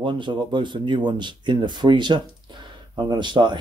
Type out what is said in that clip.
Ones I've got both the new ones in the freezer. I'm going to start